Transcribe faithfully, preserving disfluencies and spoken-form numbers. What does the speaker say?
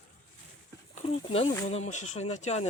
Крупна, ну вона може що й натягне.